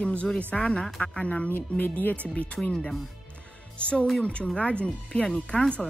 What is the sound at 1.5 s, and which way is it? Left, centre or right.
Speech, left.